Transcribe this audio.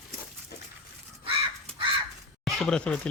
First പ്രസവത്തിൽ.